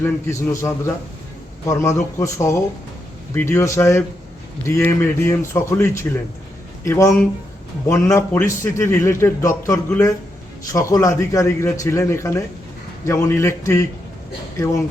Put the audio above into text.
কৃষ্ণ সাঁতরা কর্মাধ্যক্ষ সহ বিডিও সাহেব, ডিএম, এডিএম সকলেই ছিলেন এবং বন্যা পরিস্থিতি রিলেটেড দপ্তরগুলোর সকল আধিকারিকরা ছিলেন এখানে, যেমন ইলেকট্রিক এবং।